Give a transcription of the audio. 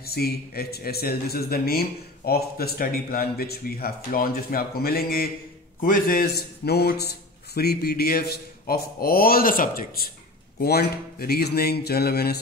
CHSL. This is the name of the study plan which we have launched, जिसमें आपको मिलेंगे quizzes, notes, free PDFs of all the subjects, quant, reasoning, general awareness.